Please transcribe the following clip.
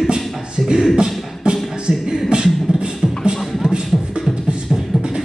Asik, asik.